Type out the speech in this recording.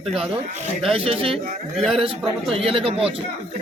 కాదు. దయచేసి బీఆర్ఎస్ ప్రభుత్వం ఇవ్వలేకపోవచ్చు.